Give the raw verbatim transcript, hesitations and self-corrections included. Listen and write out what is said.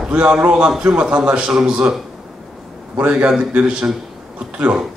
Duyarlı olan tüm vatandaşlarımızı buraya geldikleri için kutluyorum.